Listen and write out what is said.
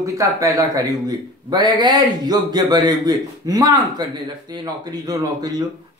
योग्यता पैदा करे हुए, बगैर योग्य बने हुए मांग करने लगते हैं, नौकरी दो नौकरी दो।